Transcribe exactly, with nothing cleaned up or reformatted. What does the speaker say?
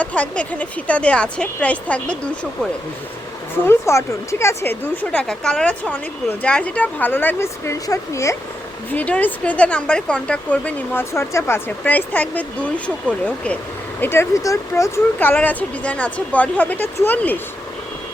থাকবে, এখানে ফিতা দেওয়া আছে। প্রাইস থাকবে দুশো করে, ফুল কটন, ঠিক আছে? দুশো টাকা। কালার আছে অনেকগুলো, যার যেটা ভালো লাগবে স্ক্রিনশট নিয়ে ভিডিওর স্ক্রিনের নাম্বারে কন্ট্যাক্ট করবেন। ইমো হোয়াটসঅ্যাপ আছে। প্রাইস থাকবে দুইশো করে, ওকে। এটার ভিতর প্রচুর কালার আছে, ডিজাইন আছে। বডি হবে এটা চুয়াল্লিশ।